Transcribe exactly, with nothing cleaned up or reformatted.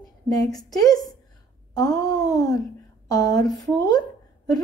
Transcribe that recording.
Next is R. R for